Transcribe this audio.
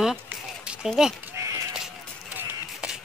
Sige.